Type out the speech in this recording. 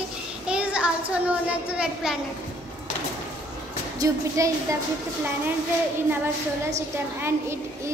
Is also known as the red planet. Jupiter is the fifth planet in our solar system and it